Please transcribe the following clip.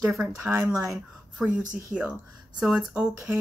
Different timeline for you to heal. So it's okay.